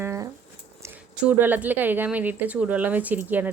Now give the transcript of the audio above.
ചൂടുവെള്ളത്തിൽ കഴുകാൻ വേണ്ടിയിട്ട് ചൂടുവെള്ളം വെച്ചിരിക്കുകയാണ്.